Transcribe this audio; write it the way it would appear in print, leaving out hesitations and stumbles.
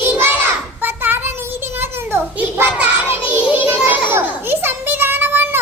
26ನೇ ಈ ದಿನದಂದು ಈ ಸಂವಿಧಾನವನ್ನು.